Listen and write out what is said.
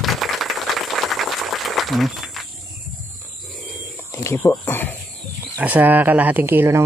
Thank you po. Asa kalahating kilo na.